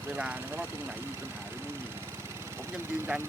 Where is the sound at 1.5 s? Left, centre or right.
Right.